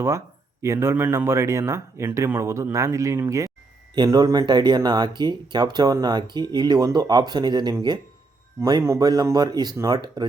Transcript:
ಅಥವಾ enrolment number ಐಡಿಯನ್ನು entry ಮಾಡ್ಬೋದು. ನಾನಿಲ್ಲಿ ನಿಮಗೆ ಎನ್ರೋಲ್ಮೆಂಟ್ ಐಡಿಯನ್ನು ಹಾಕಿ, ಕ್ಯಾಪ್ಚಾವನ್ನು ಹಾಕಿ, ಇಲ್ಲಿ ಒಂದು ಆಪ್ಷನ್ ಇದೆ ನಿಮಗೆ, "My mobile number is not."